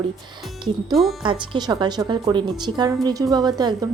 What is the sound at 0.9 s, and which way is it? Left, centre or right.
Speech, centre.